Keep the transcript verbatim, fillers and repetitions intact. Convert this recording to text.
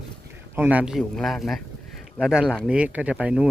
ห้องน้ำที่อยู่ข้างล่างนะ แล้วด้านหลังนี้ก็จะไปนู่น